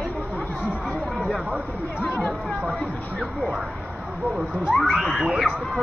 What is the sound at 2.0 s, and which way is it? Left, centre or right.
Speech, left.